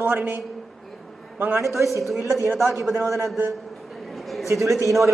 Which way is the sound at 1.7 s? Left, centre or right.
Right.